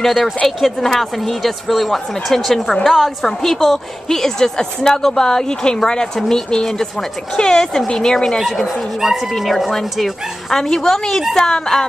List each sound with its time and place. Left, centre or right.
0.0 s a woman's voice: centre
2.3 s a woman's voice: centre
2.8 s a woman's voice: centre; by 8.4 s left
8.4 s speech: centre
10.5 s a woman's voice: centre